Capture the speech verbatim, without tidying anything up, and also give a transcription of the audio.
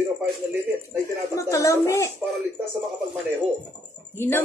Five na limit na itinatakda ng Makalami. batas para ligtas sa makapagmaneho. Ginam.